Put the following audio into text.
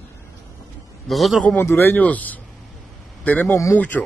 Nosotros como hondureños tenemos mucho.